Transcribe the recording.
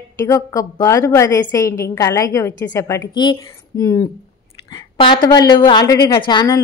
గట్టిగా ఒక్క బాదు బాదేసేయండి. ఇంకా అలాగే వచ్చేసేపటికి పాత వాళ్ళు ఆల్రెడీ నా ఛానల్.